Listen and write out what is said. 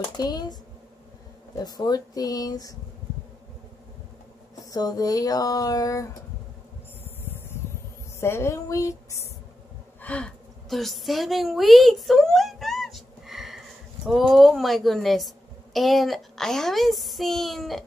14th, the 14th. So they are 7 weeks. They're 7 weeks. Oh my gosh. Oh my goodness. And I haven't seen